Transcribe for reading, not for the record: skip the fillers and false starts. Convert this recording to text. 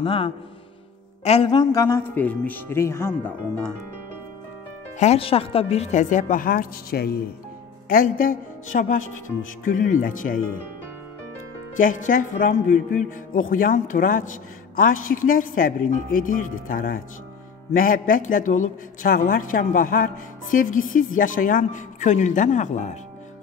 Əlvan qanat vermiş reyhan da ona. Hər şaxda bir təzə bahar çiçəyi, əldə şabaş tutmuş gülün ləçəyi. Cəhcəh vuran bülbül, oxuyan turac, aşiqlər səbrini edirdi tarac. Məhəbbətlə dolub çağlarkən bahar, sevgisiz yaşayan könüldən ağlar.